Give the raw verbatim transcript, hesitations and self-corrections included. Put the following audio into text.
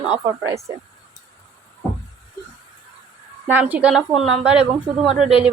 Offer প্রাইসে। নাম, ঠিকানা, ফোন নাম্বার এবং শুধুমাত্র ডেলিভারি।